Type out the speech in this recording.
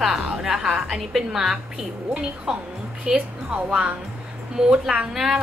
าวนะคะ อันนี้เป็นมาร์คผิว อันนี้ของคริสหอวังมูดล้างหน้า